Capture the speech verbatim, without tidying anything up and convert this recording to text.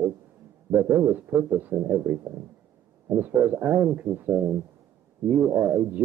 But there was purpose in everything. And as far as I am concerned, you are a